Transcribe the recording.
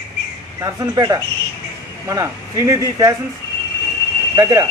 నరసన్నపేట మన శ్రీనిధి ఫ్యాషన్స్ దగ్గర.